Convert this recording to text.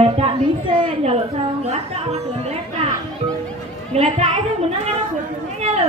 Gletak dhisik njaluk sawang gletak ora gelem gletak. Gletake sing bener karo bojone lho.